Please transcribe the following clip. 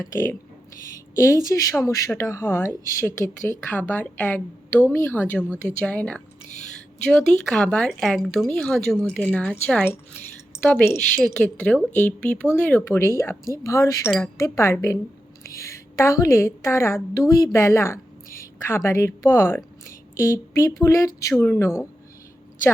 থাকে। এই যে সমস্যাটা হয়, সেক্ষেত্রে খাবার একদমই হজম হতে চায় না। যদি খাবার একদমই হজম হতে না চায়, তবে সেক্ষেত্রেও এই পিপুলের ওপরেই আপনি ভরসা রাখতে পারবেন। তাহলে তারা দুই বেলা খাবারের পর এই পিপুলের চূর্ণ।